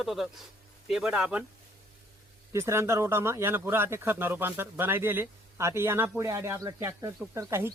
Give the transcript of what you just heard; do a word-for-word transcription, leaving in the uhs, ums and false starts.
होतं ते बट आपण तिसऱ्यांदा रोटामा यांना पुरा आता खतना रूपांतर बनाई दिले. आता यांना पुढे आडे आपलं ट्रॅक्टर टुक्टर काही.